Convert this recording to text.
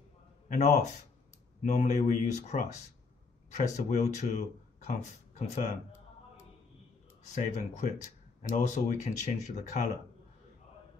And off. Normally we use cross. Press the wheel to confirm. Save and quit. And also we can change the color.